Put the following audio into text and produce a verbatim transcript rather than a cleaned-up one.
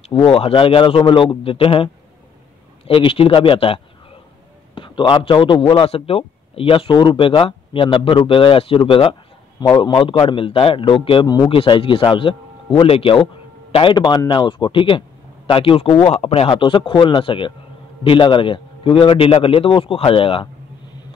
वो हज़ार ग्यारह सौ में लोग देते हैं। एक स्टील का भी आता है, तो आप चाहो तो वो ला सकते हो, या सौ रुपये का या नब्बे रुपये का या अस्सी रुपये का माउथ गार्ड मिलता है डॉग के मुंह की साइज़ के हिसाब से, वो लेके आओ। टाइट बांधना है उसको, ठीक है, ताकि उसको वो अपने हाथों से खोल ना सके ढीला करके, क्योंकि अगर ढीला कर लिया तो वो उसको खा जाएगा।